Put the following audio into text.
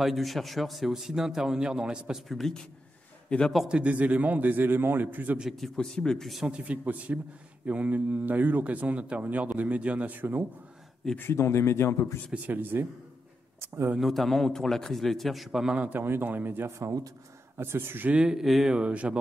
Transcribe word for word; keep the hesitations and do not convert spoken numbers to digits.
Travail du chercheur, c'est aussi d'intervenir dans l'espace public et d'apporter des éléments, des éléments les plus objectifs possibles, les plus scientifiques possibles. Et on a eu l'occasion d'intervenir dans des médias nationaux et puis dans des médias un peu plus spécialisés, euh, notamment autour de la crise laitière. Je suis pas mal intervenu dans les médias fin août à ce sujet et euh, j'aborde